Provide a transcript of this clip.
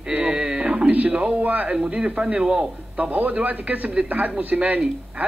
مش اللي هو المدير الفني الواو. طب هو دلوقتي كسب الاتحاد موسيماني، هل